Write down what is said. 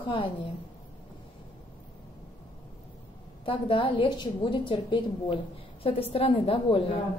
Дыхание. Тогда легче будет терпеть боль. С этой стороны, да, больно? Да.